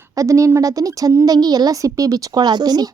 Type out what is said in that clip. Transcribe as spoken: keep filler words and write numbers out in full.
ಅದನ್ನ ಏನು ಮಾಡತ್ತೀನಿ, ಚಂದಂಗಿ ಎಲ್ಲ ಸಿಪ್ಪೆ ಬಿಚ್ಕೊಳತ್ತೀನಿ.